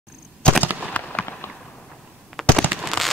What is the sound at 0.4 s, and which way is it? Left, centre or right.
Fireworks, left.